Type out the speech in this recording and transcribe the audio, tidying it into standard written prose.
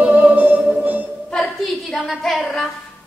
Partiti da una terra.